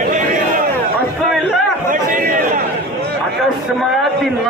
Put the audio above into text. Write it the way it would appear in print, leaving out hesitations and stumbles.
ಅಸಲು ಇಲ್ಲ. ಅಕಸ್ಮಾತ್.